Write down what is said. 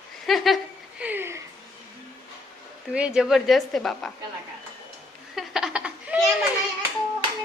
તું એ જબરજસ્ત હે બાપા. કલાકાર.